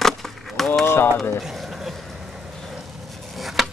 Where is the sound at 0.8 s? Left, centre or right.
Left.